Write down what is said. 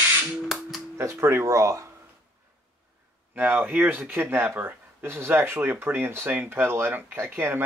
That's pretty raw. Now here's the Kidnapper. This is actually a pretty insane pedal. I can't imagine.